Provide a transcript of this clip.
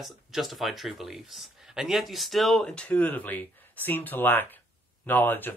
Justified true beliefs, and yet you still intuitively seem to lack knowledge of